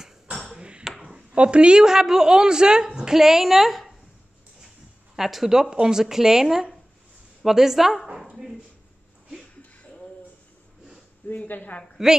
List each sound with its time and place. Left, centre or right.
0.6 s ping: right
0.8 s a sound: centre
1.3 s a woman's voice: right; by 3.9 s centre
5.1 s a woman's voice: centre
11.2 s speech: left